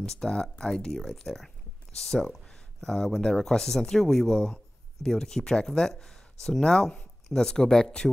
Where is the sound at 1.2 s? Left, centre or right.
Centre.